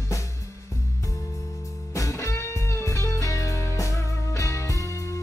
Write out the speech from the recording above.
(no speech)